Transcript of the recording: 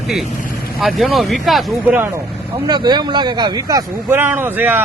આ જેનો વિકાસ ઉભરાણો, અમને તો એમ લાગે કે આ વિકાસ ઉભરાણો છે. આ.